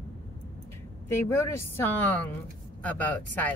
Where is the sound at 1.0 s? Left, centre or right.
Centre.